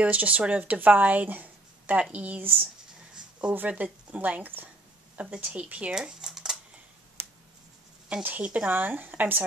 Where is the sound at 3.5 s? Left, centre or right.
Right.